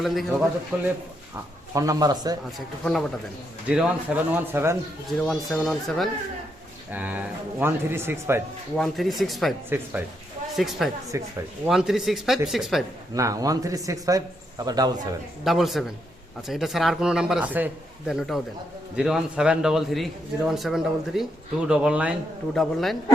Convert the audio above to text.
বলেন দেখি। যোগাযোগ করলে ফোন নাম্বার আছে। আচ্ছা, একটু ফোন নাম্বারটা দেন। 01717। 01717। 1365। 1365। 65। 65। 65। 136565। না, 1365, তারপর 77। 77। আচ্ছা, এটা ছাড়া আর কোনো নাম্বার আছে? আছে। দেন, ওটাও দেন। 01733। 01733। 299। 299।